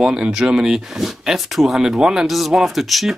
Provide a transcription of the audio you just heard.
In Germany F201, and this is one of the cheap.